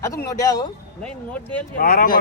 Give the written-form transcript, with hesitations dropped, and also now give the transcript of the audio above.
हा, तुम्ही नोट द्या हो. नाही, नोट देईल. 12.